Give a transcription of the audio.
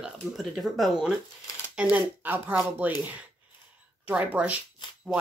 Up and put a different bow on it. And then I'll probably dry brush.